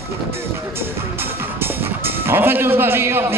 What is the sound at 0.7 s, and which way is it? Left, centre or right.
Music, right.